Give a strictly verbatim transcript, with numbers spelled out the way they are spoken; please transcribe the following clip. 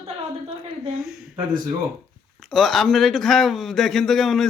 তাহলে ওদের তরকারি দেন। তা দিছি গো। ও, আপনারা একটু খা দেখেন তো কেমন।